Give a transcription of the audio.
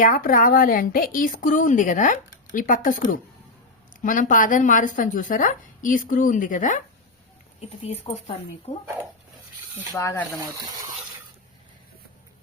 Gap రావాలి అంటే ఈ స్క్రూ ఉంది కదా, ఈ పక్క స్క్రూ మనం పాదాన్ని మారుస్తాం చూసారా, ఈ స్క్రూ ఉంది కదా, ఇది తీసుకొస్తాను మీకు బాగా అర్థమవుతుంది.